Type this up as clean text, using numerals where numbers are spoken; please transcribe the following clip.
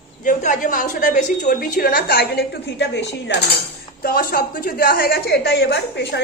যেহেতু আজকে মাংসটা বেশি চর্বি ছিল না, তাই জন্য একটু ঘিটা বেশিই লাগলো। তো আমার সব কিছু দেওয়া হয়ে গেছে, এটাই এবার প্রেশারে।